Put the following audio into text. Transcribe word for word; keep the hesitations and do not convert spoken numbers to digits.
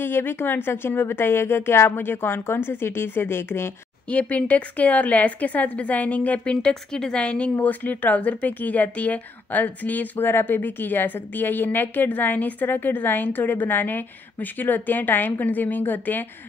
ये भी comment section में बताइएगा कि आप मुझे कौन कौन से सिटीज़ से देख रहे हैं। ये पिंटेक्स के और लेस के साथ डिज़ाइनिंग है। पिंटेक्स की designing mostly trouser पे की जाती है और स्लीव्स वगैरह पे भी की जा सकती है। ये नेक के डिज़ाइन, इस तरह के डिज़ाइन थोड़े बनाने मुश्किल होते हैं, टाइम कंज्यूमिंग होते हैं।